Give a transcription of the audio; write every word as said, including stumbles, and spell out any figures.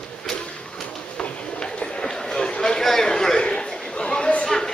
Okay, everybody.